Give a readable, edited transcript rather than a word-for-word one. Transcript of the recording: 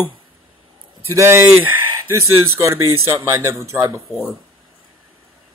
Today, this is going to be something I never tried before.